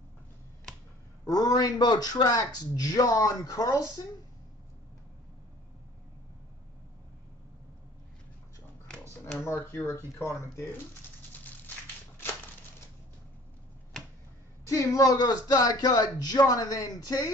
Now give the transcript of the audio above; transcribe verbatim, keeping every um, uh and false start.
Rainbow Tracks, John Carlson. John Carlson. And marquee rookie, Connor McDavid. Team logos die cut, Jonathan Toews.